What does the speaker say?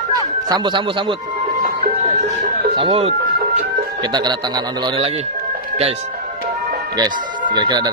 Sambut, sambut, sambut. Sambut. Kita kedatangan ondel-ondel lagi, guys. Guys, kira-kira ada.